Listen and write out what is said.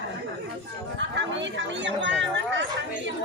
ทางนี้ยังว่างนะคะทางนี้ยัง